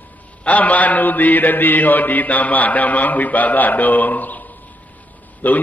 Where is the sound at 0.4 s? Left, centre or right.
Left.